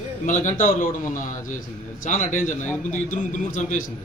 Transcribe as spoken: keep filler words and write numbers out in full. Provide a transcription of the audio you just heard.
మళ్ళీ గంట అవర్లో కూడా మొన్న చేసింది. చాలా డేంజర్. ముందు ఇద్దరు ముగ్గురు కూడా చంపేసింది.